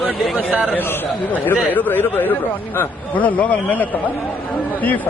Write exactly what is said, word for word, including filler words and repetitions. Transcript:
ಇರು ಬ್ರೋ, ಇರು ಬ್ರೋ, ಇರು ಬ್ರೋ, ಇರು ಬ್ರೋ. ಹಾ. ಲೋಗಲ್ ಮೇಲೆ.